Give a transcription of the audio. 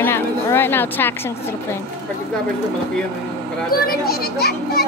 Right now, taxiing to the plane. Pag malaki yan ang parada.